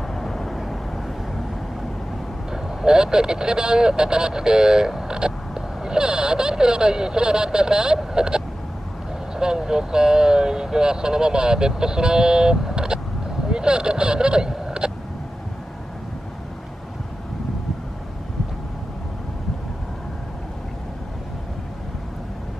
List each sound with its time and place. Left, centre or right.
0.1 s vehicle: centre
2.5 s speech: centre
9.4 s speech: centre